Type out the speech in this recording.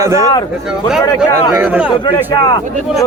14 টাকা, 14 টাকা।